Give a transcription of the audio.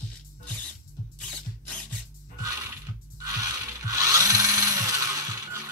(no speech)